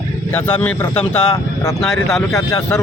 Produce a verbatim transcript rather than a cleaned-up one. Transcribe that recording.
त्याचा मी प्रथमतः रत्नागिरी तालुक्यातल्या सर्व.